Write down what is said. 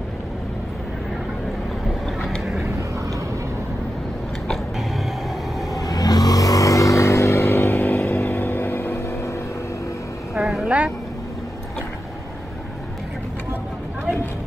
Turn left.